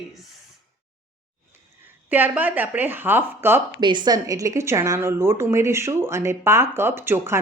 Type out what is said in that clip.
ત્યારબાદ આપણે half cup બેસન એટલે કે ચણાનો લોટ ઉમેરીશું અને પા કપ ચોખા.